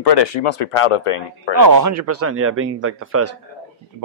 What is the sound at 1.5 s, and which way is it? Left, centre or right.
Speech, right.